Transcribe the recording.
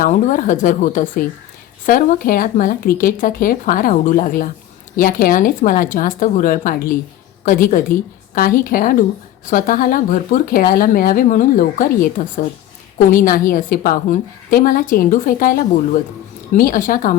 ग्राउंडवर हजर होत असे. सर्व खेळात मला क्रिकेटचा खेळ फार आवडू लागला. या खेळानेच मला जास्त भुरळ पाडली. कधीकधी काही खेळाडू स्वतःला भरपूर खेळायला मिळावे म्हणून लवकर येत असत. कोणी नाही असे पाहून ते मला चेंडू फेकायला बोलवत. मी अशा कामात.